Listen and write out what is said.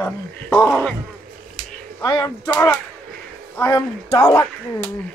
I am Dalek! I am Dalek!